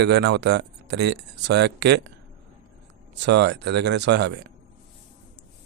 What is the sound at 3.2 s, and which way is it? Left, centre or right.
Speech, right.